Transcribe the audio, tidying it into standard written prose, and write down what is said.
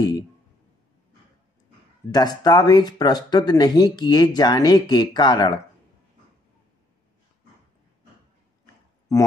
दस्तावेज प्रस्तुत नहीं किए जाने के कारण।